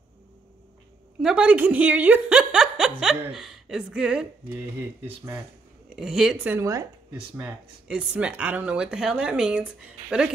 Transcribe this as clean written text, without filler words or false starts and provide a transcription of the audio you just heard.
Nobody can hear you. It's good. It's good? Yeah, it hit. It smacks. It hits and what? It smacks. It smacks. I don't know what the hell that means, but okay.